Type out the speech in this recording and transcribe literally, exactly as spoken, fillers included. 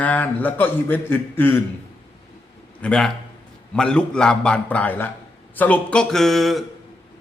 านแล้วก็อีเวนต์อื่นๆเห็นไหมฮะ มันลุกลามบานปลายแล้ว สรุปก็คือ